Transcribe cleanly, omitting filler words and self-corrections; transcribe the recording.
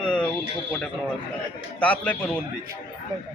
ऊन खूप मोठ्या प्रमाणात तापलंय पण ऊन बी.